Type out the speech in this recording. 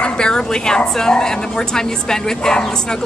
Unbearably handsome, and the more time you spend with him, the snuggle.